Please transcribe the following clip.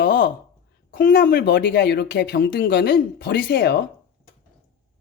콩나물 머리가 이렇게 병든 거는 버리세요.